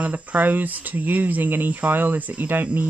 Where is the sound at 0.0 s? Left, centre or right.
Right.